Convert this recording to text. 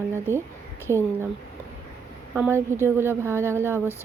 দিয়ে খেয়ে নিলাম। আমার ভিডিওগুলো ভালো লাগলে অবশ্যই।